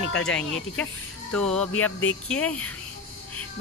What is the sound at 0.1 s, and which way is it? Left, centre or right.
Speech, centre.